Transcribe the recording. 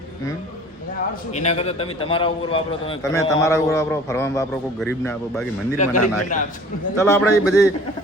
હમ? એના કરતા તમે તમારા ઉપર વાપરો, તમે. તમે તમારા ઉપર વાપરો, ફરવામાં વાપરો, કોઈ ગરીબને આપો, બાકી મંદિરમાં ના નાખો. ચલો, આપણે એ બધી.